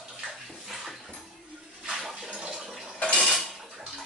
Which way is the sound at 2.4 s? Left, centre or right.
Right.